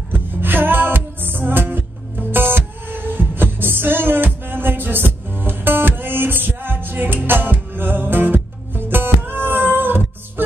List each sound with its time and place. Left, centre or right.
0.1 s music: right